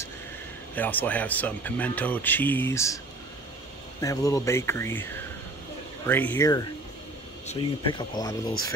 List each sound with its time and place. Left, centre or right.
0.7 s speech: centre
4.0 s speech: centre